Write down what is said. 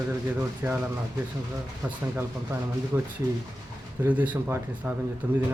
ప్రజలకు ఏదో ఒకటి చేయాలన్న ఉద్దేశంతో సంకల్పంతో ఆయన ముందుకు వచ్చి తెలుగుదేశం పార్టీని స్థాపించి 9.